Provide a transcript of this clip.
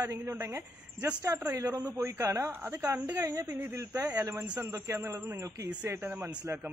ആരെങ്കിലും ഉണ്ടെങ്കിൽ ജസ്റ്റ് ആ ട്രെയിലർ ഒന്ന് പോയി കാണുക. അത് കണ്ടു കഴിഞ്ഞാൽ പിന്നെ ഇതിലത്തെ എലമെന്റ്സ് എന്തൊക്കെയാന്നുള്ളത് നിങ്ങൾക്ക് ഈസി ആയിട്ട് തന്നെ മനസ്സിലാക്കാൻ.